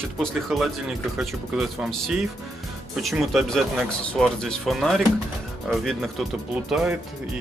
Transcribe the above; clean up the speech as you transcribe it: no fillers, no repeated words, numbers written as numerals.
После холодильника хочу показать вам сейф. Почему-то обязательно аксессуар здесь фонарик. Видно, кто-то плутает.